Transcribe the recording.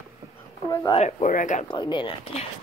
Where I got it? Where I got it plugged in at?